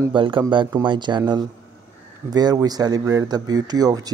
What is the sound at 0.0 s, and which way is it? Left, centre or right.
Speech, right.